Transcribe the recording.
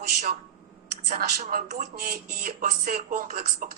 що це наше майбутнє, і ось цей комплекс.